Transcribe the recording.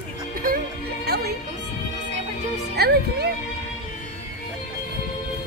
Ellie. Ellie, come here.